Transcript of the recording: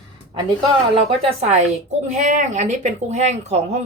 อันนี้ก็เราก็จะใส่กุ้งแห้ง อันนี้เป็นกุ้งแห้งของฮ่อง